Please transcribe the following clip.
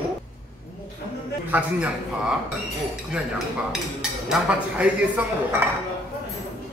다진 양파 아니고 그냥 양파. 양파 잘게 썬 거.